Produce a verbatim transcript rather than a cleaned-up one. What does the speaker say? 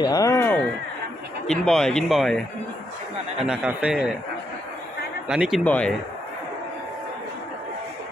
อ้าว กินบ่อย กินบ่อย อนาคาเฟ่ ร้านนี้กินบ่อย